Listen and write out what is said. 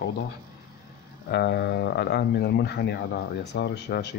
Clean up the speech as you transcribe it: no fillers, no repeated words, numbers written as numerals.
أوضح. الآن من المنحني على يسار الشاشة.